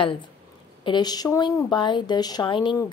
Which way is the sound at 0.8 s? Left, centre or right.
Centre.